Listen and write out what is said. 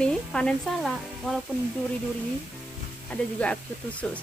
Ini panen salak, walaupun duri-duri, ada juga aku tusuk.